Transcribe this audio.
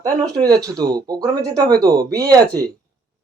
তাই নষ্ট হয়ে যাচ্ছে তো, প্রোগ্রামে যেতে হবে তো, বিয়ে আছে।